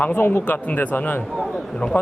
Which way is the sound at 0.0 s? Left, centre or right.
Left.